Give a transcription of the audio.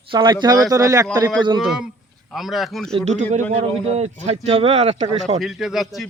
চালাইতে হবে তোর হলে 1 তারিখ পর্যন্ত। আমরা এখন এই দুটো করে বড় ভিডিও ছাড়তে হবে আর একটা করে শর্ট। ফিল্ডে যাচ্ছি।